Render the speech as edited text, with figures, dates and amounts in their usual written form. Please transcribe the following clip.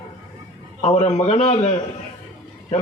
ಅವರ ಮಗನಾದ.